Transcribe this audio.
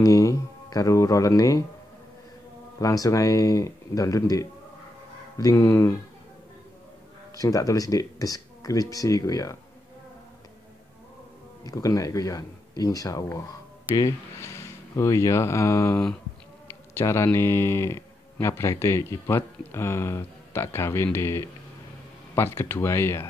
Karo Rolene langsung ae download di link sing tak tulis di deskripsi iku ya. Iku kena iku ya, insyaallah. Oke. Oh iya, carane ngupgrade keyboard tak gawe di part kedua ya.